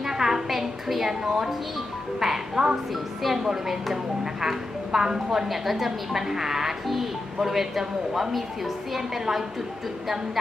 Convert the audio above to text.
นะคะเป็น Clear Nose ที่แปะลอกสิวเสี้ยนบริเวณจมูกนะคะ บางคนเนี่ยก็จะมีปัญหาที่บริเวณจมูกว่ามีสิวเสี้ยนเป็นรอยจุดๆดำ